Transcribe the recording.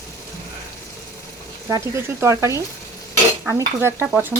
গাঠি কচুর তরকারি আমি খুব একটা পছন্দ।